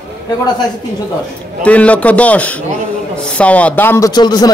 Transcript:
এগুলো চাইছি 310। 3,10,000 চাওয়া, দাম তো চলতেছে না।